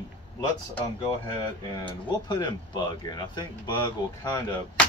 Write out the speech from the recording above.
Let's go ahead and we'll put in Bug in. I think Bug will kind of